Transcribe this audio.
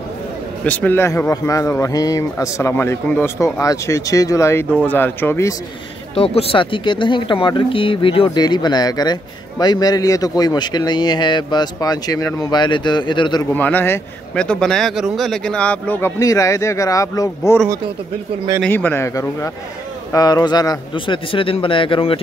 बिस्मिल्लाहिर्रहमानिर्रहीम। अस्सलाम वालेकुम दोस्तों, आज है 6 जुलाई 2024। तो कुछ साथी कहते हैं कि टमाटर की वीडियो डेली बनाया करें। भाई मेरे लिए तो कोई मुश्किल नहीं है, बस 5-6 मिनट मोबाइल इधर उधर घुमाना है, मैं तो बनाया करूँगा। लेकिन आप लोग अपनी राय दें, अगर आप लोग बोर होते हो तो बिल्कुल मैं नहीं बनाया करूँगा, रोज़ाना दूसरे तीसरे दिन बनाया करूँगा।